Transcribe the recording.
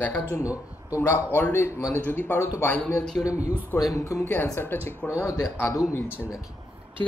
দেখার জন্য তোমরা অলরেডি মানে যদি পারো তো binomial theorem use করে মুখে মুখে অ্যান্সারটা চেক করে নাও যে আদৌ মিলছে নাকি, ঠিক।